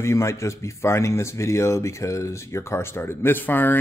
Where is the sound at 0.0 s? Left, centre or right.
Left.